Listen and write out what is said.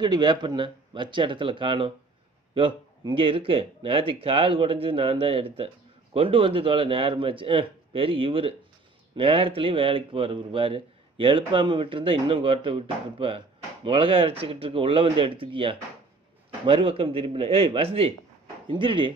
எங்கடி வேப்பெண்ண வச்ச இடத்துல காணோம். யோ இங்கே இருக்கு, நேற்று கால் உடஞ்சது நான் தான் எடுத்தேன், கொண்டு வந்து தொலை நேரமாச்சு. பெரிய இவர் நேரத்துலேயும் வேலைக்கு போகிறவர் பாரு, எழுப்பாமல் விட்டுருந்தா இன்னும் கோட்டை விட்டுட்டு இருப்பா. மிளகா அரைச்சிக்கிட்டு இருக்க, உள்ளே வந்து எடுத்துக்கியா. மறுபக்கம் திரும்பின, ஏய் வசந்தி இந்திரடி.